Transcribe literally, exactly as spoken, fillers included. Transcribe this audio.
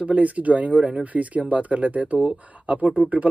तो पहले इसकी ज्वाइनिंग और एनुअल फीस की हम बात कर लेते हैं। तो आपको टू ट्रिपल।